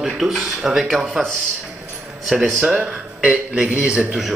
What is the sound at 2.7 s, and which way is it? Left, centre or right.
A man's voice, right.